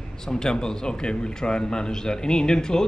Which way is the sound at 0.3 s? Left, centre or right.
Centre.